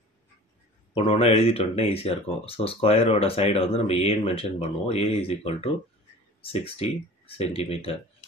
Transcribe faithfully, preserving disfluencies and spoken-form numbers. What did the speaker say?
ஒன்று ஒன்றா எழுதிட்டு வந்துட்டா ஈஸியாக இருக்கும். ஸோ ஸ்கொயரோட சைடை வந்து நம்ம ஏன்னு மென்ஷன் பண்ணுவோம். A is equal to sixty centimetre.